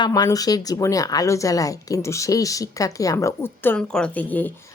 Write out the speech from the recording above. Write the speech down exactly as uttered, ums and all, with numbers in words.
মানুষের জীবনে আলো জ্বালায়, কিন্তু সেই শিক্ষাকে আমরা উত্তরণ করাতে গিয়ে।